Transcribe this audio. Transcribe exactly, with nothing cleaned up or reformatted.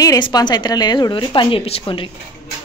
Response అవుతారా లేదా చూడుర్రి, పని చేయించుకోండి.